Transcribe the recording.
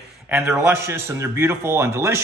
And they're luscious and they're beautiful and delicious.